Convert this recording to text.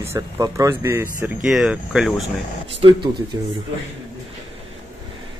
По просьбе Сергея Калюжной. Стой тут, я тебе говорю.